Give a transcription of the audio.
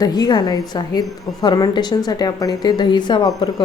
दही घालायचं आहे. फर्मेंटेशनसाठी आपण इथे दहीचा वापर करतो.